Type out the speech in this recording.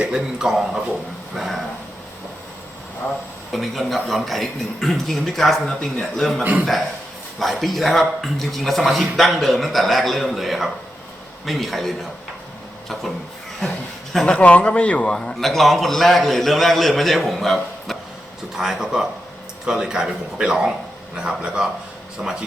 เล่นกลองครับผมนะฮะ ตรงนี้ก็ย้อนไกลนิดหนึ่ง จริงๆพี่ Glass Nothing เนี่ยเริ่มมาตั้งแต่หลายปีแล้วครับ จริงๆแล้วสมาชิกดั้งเดิมตั้งแต่แรกเริ่มเลยครับ ไม่มีใครเลยนะครับ สักคน นักร้องก็ไม่อยู่อะฮะ นักร้องคนแรกเลยเริ่มแรกเลยไม่ใช่ผมครับ สุดท้ายเขาก็เลยกลายเป็นผมเข้าไปร้องนะครับ แล้วก็สมาชิก